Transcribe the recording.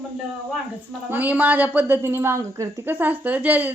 म्हणलं वांगच मला. मी माझ्या पद्धतीने वांग करते. कसं असतं, ज्या.